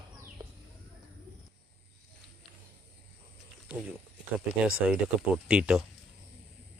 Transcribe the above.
അയ്യോ, കപ്പയ്ക്ക സൈഡൊക്കെ പൊട്ടിട്ടോ.